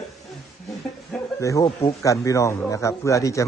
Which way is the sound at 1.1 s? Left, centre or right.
Centre.